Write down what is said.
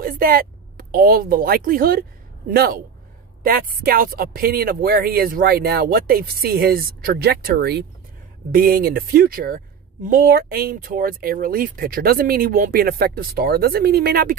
Is that all the likelihood? No. That's scouts' opinion of where he is right now, what they see his trajectory being in the future, more aimed towards a relief pitcher. Doesn't mean he won't be an effective starter. Doesn't mean he may not be.